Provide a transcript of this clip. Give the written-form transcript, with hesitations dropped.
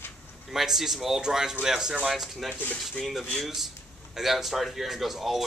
You might see some old drawings where they have center lines connecting between the views. Like they have it start here and it goes all the